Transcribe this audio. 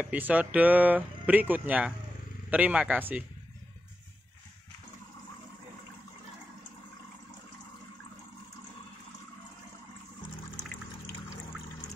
Episode berikutnya. Terima kasih.